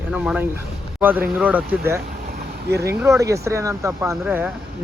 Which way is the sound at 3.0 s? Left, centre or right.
Centre.